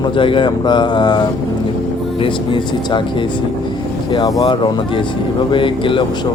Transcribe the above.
জায়গায় আমরা রেস্ট নিয়েছি, চা খেয়েছি, খেয়ে আবার রওনা দিয়েছি। এভাবে গেলে অবশ্য।